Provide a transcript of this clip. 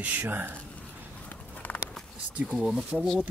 Еще стекло на полу вот.